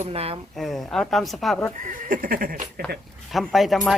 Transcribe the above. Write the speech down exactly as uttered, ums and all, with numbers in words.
มน้ำ เออเอาตามสภาพรถ ทำไปทำมา